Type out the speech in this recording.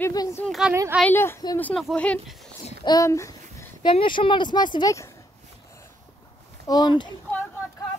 Wir sind gerade in Eile. Wir müssen noch wohin. Wir haben hier schon mal das meiste weg. Und Ich roll grad.